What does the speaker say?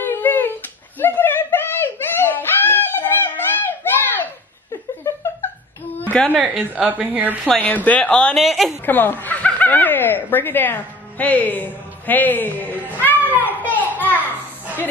Baby. Look at that baby. Ah, look at that baby. Gunner is up in here playing Bet on It. Come on. Go ahead. Break it down. Hey, hey. Get